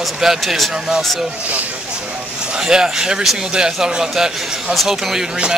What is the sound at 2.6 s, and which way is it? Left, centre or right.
Speech, centre.